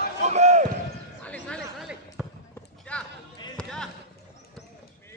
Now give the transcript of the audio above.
¡Sube! Sale, sale, sale. Ya, ya.